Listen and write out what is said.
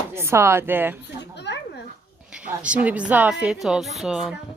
Sade. Var mı? Şimdi bize afiyet olsun.